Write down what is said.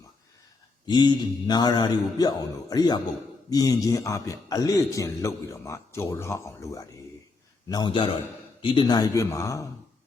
ဒီနာရာတွေကိုပြတ်အောင်လို့ အရိယာပုတ်ပြင်ခြင်းအပြင် အလေ့ကျင့်လုပ်ပြီးတော့မှ ကြော်လွှားအောင်လုပ်ရတယ်။နောင်ကြတော့ ဒီတနာရီအတွင်းမှာ